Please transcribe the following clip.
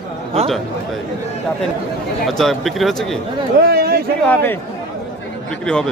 দুটা তাই। আচ্ছা, বিক্রি হচ্ছে কি? বিক্রি হবে। বিক্রি হবে।